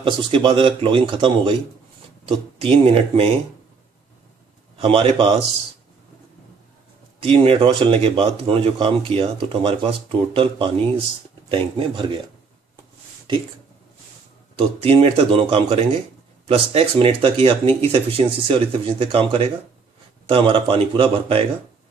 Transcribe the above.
Plus उसके बाद अगर क्लॉगिंग ख़त्म हो गई तो 3 मिनट में हमारे पास 3 मिनट और चलने के बाद उन्होंने जो काम किया तो हमारे पास टोटल पानी इस टैंक में भर गया। ठीक, तो 3 मिनट तक दोनों काम करेंगे, plus x minute तक ये अपनी इस एफिशिएंसी से और इस एफिशिएंसी से काम करेगा, तब हमारा पानी पूरा भर पाएगा।